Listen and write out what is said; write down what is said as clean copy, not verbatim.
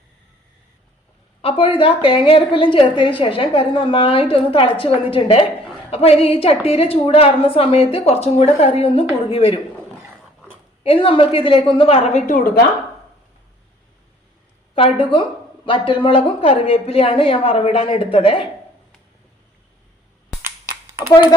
അപ്പോൾ ഇതാ തേങ്ങ അരപ്പെല്ലാം ചേർത്തതിന് ശേഷം കറി നന്നായിട്ടൊന്ന് തിളച്ച് വന്നിട്ടുണ്ട്. അപ്പോൾ ഇനി ഈ ചട്ടിയിലെ ചൂടാറുന്ന സമയത്ത് കുറച്ചും കൂടെ കറി ഒന്ന് കുറുകി വരും. ഇനി നമ്മൾക്ക് ഇതിലേക്കൊന്ന് വറവിട്ട് കൊടുക്കാം. കടുകും വറ്റൽമുളകും കറിവേപ്പിലയാണ് ഞാൻ വറവിടാൻ എടുത്തത്. അപ്പോൾ ഇതാ.